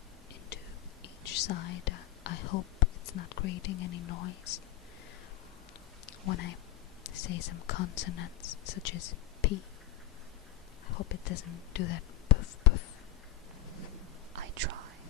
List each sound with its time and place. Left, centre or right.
1.0 s speech: left
6.0 s speech: left
10.9 s whispering: left
14.3 s whispering: right